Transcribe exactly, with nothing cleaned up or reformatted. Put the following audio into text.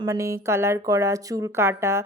মানে কালার করা, চুল কাটা।